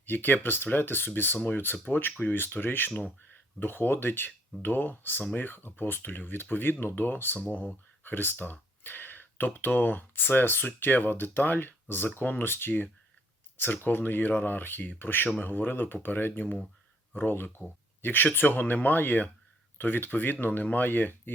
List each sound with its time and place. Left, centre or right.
0.0 s speech: left
8.0 s speech: left